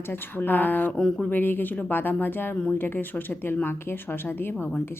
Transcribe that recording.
ছোলা, অঙ্কুর বেরিয়ে গেছিলো, বাদাম ভাজা আর মুড়িটাকে সর্ষের তেল মাখিয়ে শসা দিয়ে ভগবানকে।